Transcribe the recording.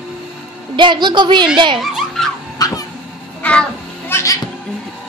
Derek, look over here and Derek.